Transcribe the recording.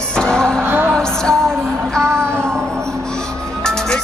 Starting now.